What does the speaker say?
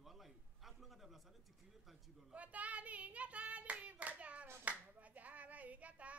Walayi, a tulonkɛ dabila sa, ne ti kirin, ne taa ci dɔ la. Ko taa ni n ka taa ni Bajara ma, Bajara i ka taa.